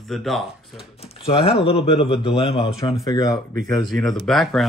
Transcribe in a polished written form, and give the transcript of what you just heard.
the dock. So I had a little bit of a dilemma I was trying to figure out because, you know, the background.